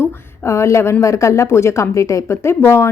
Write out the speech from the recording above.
11 వరకల్లా పూజ కంప్లీట్ అయిపోతే బాగుంటుంది.